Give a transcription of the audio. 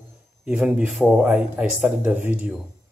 even before I started the video.